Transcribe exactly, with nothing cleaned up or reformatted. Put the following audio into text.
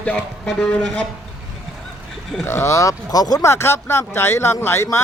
จะออกมาดูนะครับ ครับขอบคุณมากครับน้ำใจหลังไหลมา